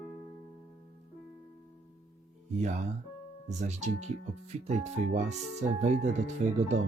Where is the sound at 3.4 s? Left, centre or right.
Right.